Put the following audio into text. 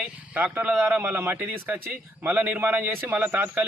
ట్రాక్టర్ల ద్వారా మళ్ళీ మట్టి తీసుకొచ్చి మళ్ళీ నిర్మాణం చేసి మళ్ళీ తాత్కాలిక.